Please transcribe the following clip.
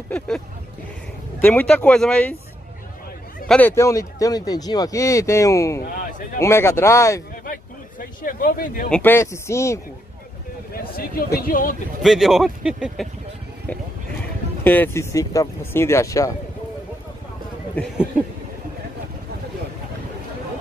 Tem muita coisa, mas... Cadê? Tem um Nintendinho aqui, tem um Mega Drive. Vai tudo, isso aí chegou, vendeu. Um PS5. PS5 eu vendi ontem. Vendeu ontem. PS5 tá facinho de achar.